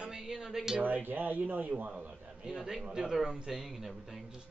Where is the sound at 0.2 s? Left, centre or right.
Centre.